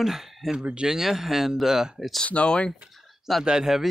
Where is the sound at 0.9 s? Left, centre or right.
Centre.